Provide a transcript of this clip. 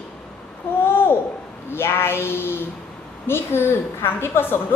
ผู้ใหญ่ นี่คือคำที่ผสมด้วย